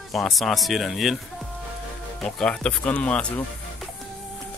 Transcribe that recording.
Passar uma cera nele. O carro tá ficando massa, viu?